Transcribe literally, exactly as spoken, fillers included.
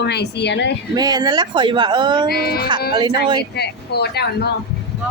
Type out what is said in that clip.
ให้เสียเลย แม่นั่นแหละข่อยว่าเออคักอะไรน้อย แท้โคเจ้ามันบ่